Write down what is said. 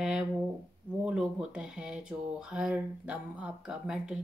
वो लोग होते हैं जो हर दम आपका मेंटल।